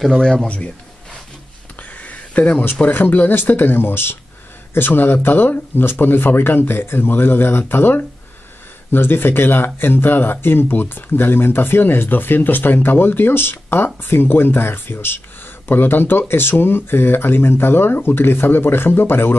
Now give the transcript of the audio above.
Que lo veamos bien. Tenemos, por ejemplo, en este tenemos, es un adaptador, nos pone el fabricante el modelo de adaptador, nos dice que la entrada input de alimentación es 230 voltios a 50 hercios. Por lo tanto, es un alimentador utilizable, por ejemplo, para Euro.